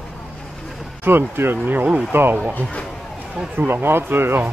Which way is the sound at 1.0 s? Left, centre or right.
Right.